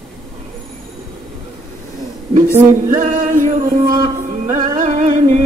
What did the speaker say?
بسم الله الرحمن.